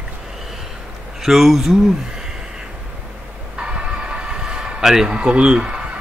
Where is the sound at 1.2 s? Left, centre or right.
Centre.